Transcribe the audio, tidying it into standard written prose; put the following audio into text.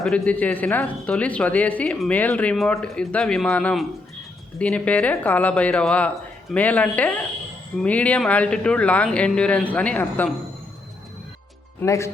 అభివృద్ధి చేసిన తొలి స్వదేశీ మేల్ రిమోట్ యుద్ధ విమానం. దీని పేరే కాలభైరవ. మేల్ అంటే medium altitude long endurance అని అర్థం. నెక్స్ట్.